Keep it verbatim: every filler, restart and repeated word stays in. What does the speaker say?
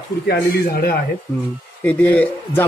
तात्पुरती आलेली झाडं आहेत. हम्म. हे ते.